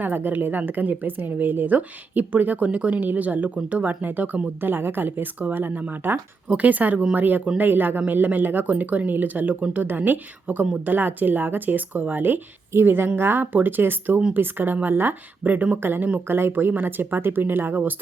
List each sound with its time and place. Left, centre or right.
0.0 s speech: right